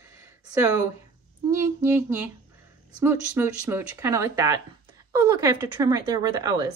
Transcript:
So, nyeh, nyeh, nyeh. Smooch, smooch, smooch, kind of like that. Oh, look, I have to trim right there where the L is.